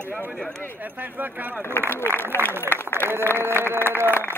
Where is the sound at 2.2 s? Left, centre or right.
Left.